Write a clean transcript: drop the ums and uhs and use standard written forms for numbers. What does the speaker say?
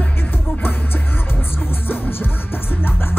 Begging for a raise, old school soldier, passing out the.